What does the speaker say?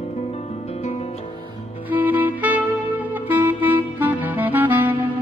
(no speech)